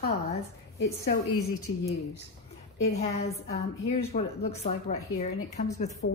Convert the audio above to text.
Because it's so easy to use. It has, here's what it looks like right here, and it comes with 4